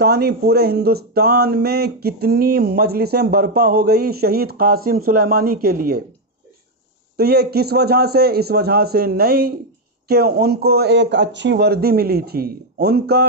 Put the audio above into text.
पूरे हिंदुस्तान में कितनी मजलिसें बर्पा हो गई शहीद कासिम सुलेमानी के लिए। तो ये किस वजह से? इस वजह से नहीं कि उनको एक अच्छी वर्दी मिली थी, उनका।